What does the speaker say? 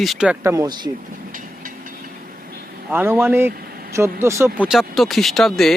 বিশিষ্ট একটা মসজিদ। আনুমানিক 1475 খ্রিস্টাব্দে।